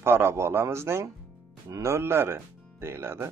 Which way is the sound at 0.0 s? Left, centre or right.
Right.